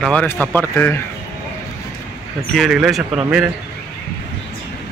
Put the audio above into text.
Grabar esta parte de aquí de la iglesia, pero mire.